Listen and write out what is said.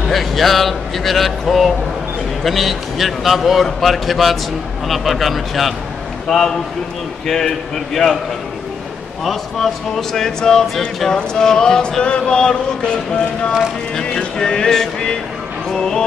Հեղեալ ի վերայ քո կնիք երկնաւոր պարգեւացն անապականութեան։ Խաղաղութիւն ընդ քեզ, փրկեալք Աստուծոյ։ Աստուած խօսեցաւ ի բարձրաց զուարուքս բնակիչք երկրի,